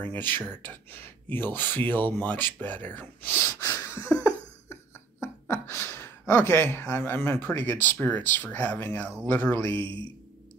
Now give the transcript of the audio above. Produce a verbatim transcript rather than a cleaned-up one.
A shirt. You'll feel much better. Okay, I'm, I'm in pretty good spirits for having a literally